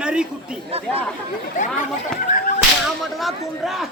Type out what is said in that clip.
நரி குட்டி. நான் மட்டும் தான் தூண்டுறேன்.